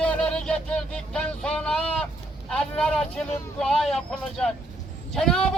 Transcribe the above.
Hediyeleri getirdikten sonra eller açılıp dua yapılacak. Cenab-ı